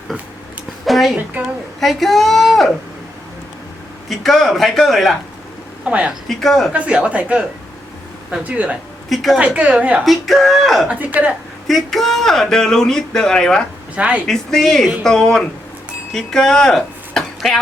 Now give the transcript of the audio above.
ไง ไทเกอร์ ไทเกอร์ ทิกเกอร์ไทเกอร์เลยล่ะ ทำไมอ่ะ ทิกเกอร์ ก็เสือว่าไทเกอร์แต่มันชื่ออะไร ทิกเกอร์ ไทเกอร์ไม่ใช่เหรอ ทิกเกอร์ อาทิตย์ก็ได้ ทิกเกอร์เดอะลูนี่เดอะอะไรวะ ไม่ใช่ ดิสนีย์สโตนทิกเกอร์ใครเอา